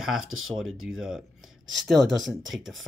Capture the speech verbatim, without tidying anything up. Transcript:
Have to sort of do the, still it doesn't take the